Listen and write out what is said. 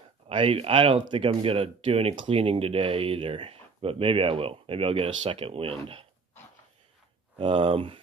I don't think I'm going to do any cleaning today either, but maybe I will. Maybe I'll get a second wind.